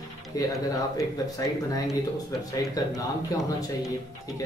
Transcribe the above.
कि अगर आप एक वेबसाइट बनाएंगे तो उस वेबसाइट का नाम क्या होना चाहिए, ठीक है।